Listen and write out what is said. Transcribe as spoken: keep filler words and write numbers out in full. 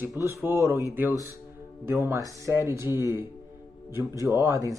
Discípulos foram e Deus deu uma série de, de, de ordens.